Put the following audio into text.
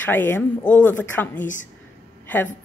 KM, all of the companies have